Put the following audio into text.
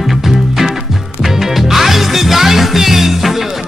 Isis, Isis.